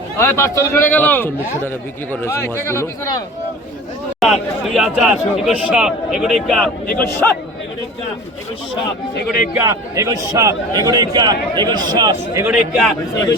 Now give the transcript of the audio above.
4500 গেল। 4500 টাকা বিক্রি করে রয়েছে মাছগুলো। 2000, 2100, 21 2100, 21 2100, 21 2100, 21 2100, 21 21।